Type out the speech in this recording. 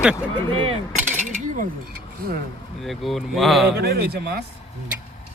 দেখুন মাছ। রয়েছে মাছ।